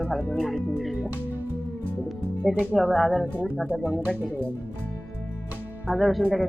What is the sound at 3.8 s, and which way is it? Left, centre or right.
Speech, right.